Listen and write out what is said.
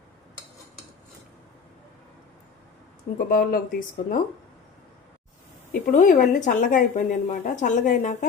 ఇంకో బౌల్లోకి తీసుకుందాం. ఇప్పుడు ఇవన్నీ చల్లగా అయిపోయినాయి అనమాట. చల్లగా అయినాక